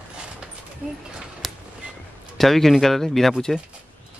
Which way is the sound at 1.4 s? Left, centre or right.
Centre.